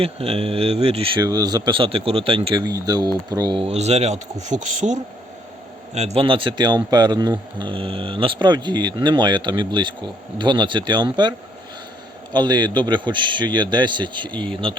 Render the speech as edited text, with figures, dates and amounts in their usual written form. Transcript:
Вирішив записати коротеньке відео про зарядку Foxsur 12 амперну. Насправді немає там і близько 12 ампер, але добре, хоч що є 10 і на